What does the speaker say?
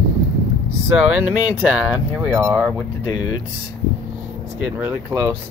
So in the meantime, here we are with the dudes. It's getting really close.